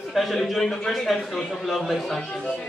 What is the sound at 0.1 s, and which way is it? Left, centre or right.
A man's voice, centre.